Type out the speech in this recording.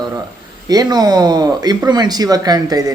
ಅವರು. ಏನು ಇಂಪ್ರೂವ್ಮೆಂಟ್ಸ್ ಇವಾಗ ಕಾಣ್ತಾ ಇದೆ?